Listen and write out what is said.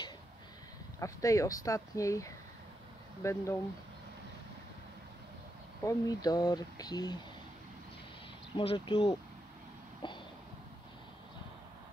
A w tej ostatniej będą pomidorki. Może tu.